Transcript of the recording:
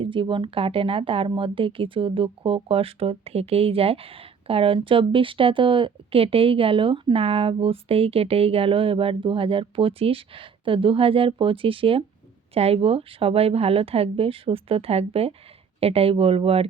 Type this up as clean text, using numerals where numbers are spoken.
জীবন কাটে না, তার মধ্যে কিছু দুঃখ কষ্ট থেকেই যায়। কারণ 24টা তো কেটেই গেল, না বুঝতেই কেটেই গেল। এবার 2025, তো 2025-এ চাইবো সবাই ভালো থাকবে, সুস্থ থাকবে, এটাই বলবো আর।